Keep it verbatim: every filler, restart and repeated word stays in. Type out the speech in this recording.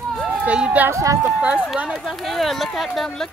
So you dash out the first runners are here. Look at them. Look.